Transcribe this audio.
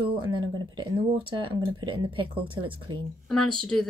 And then I'm going to put it in the water. I'm going to put it in the pickle till it's clean. I managed to do